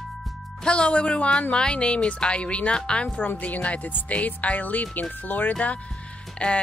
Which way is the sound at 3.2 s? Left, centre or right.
Left.